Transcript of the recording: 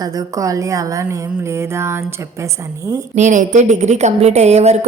చదువుకోవాలి అలానేం లేదా అని చెప్పేసి అని. నేనైతే డిగ్రీ కంప్లీట్ అయ్యే వరకు.